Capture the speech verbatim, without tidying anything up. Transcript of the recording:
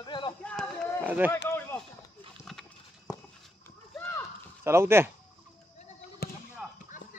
Ade. Chalau de.